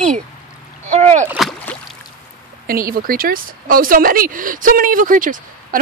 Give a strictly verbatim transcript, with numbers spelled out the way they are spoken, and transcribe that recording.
Any evil creatures? Oh, so many! So many evil creatures! I don't.